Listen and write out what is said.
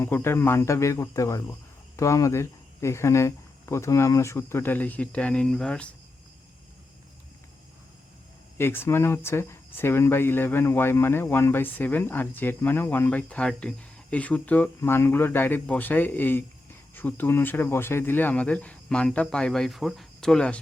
অঙ্কটার মানটা বের করতে পারবো। তো আমাদের এখানে প্রথমে আমরা সূত্রটা লিখি, tan inverse x মানে হচ্ছে 7/11, ওয়াই মানে 1/7 আর জেড মানে 1/13। এই সূত্র মানগুলো ডাইরেক্ট বসায়, এই সূত্র অনুসারে বসাই দিলে আমাদের মানটা পাই বাই 4 চলে আসবে।